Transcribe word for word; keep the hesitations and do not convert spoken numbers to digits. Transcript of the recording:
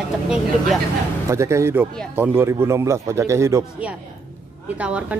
Pajaknya hidup ya. Pajaknya hidup. Iya. Tahun dua ribu enam belas pajaknya hidup. Iya. Ditawarkan.